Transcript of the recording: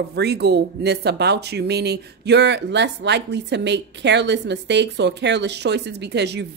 Regalness about you, meaning you're less likely to make careless mistakes or careless choices because you've